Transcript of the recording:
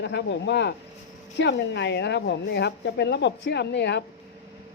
นะครับผมว่าเชื่อมยังไงนะครับผมนี่ครับจะเป็นระบบเชื่อมนี่ครับ